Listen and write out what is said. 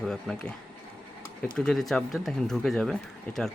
হবে আপনাকে। একটু যদি চাপ দেন দেখেন ঢুকে যাবে, এটা আর।